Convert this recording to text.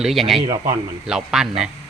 หรือยังไง นี่เราปั้นมัน เราปั้นนะ